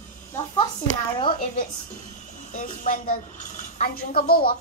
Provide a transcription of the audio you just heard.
The first scenario is when the undrinkable water.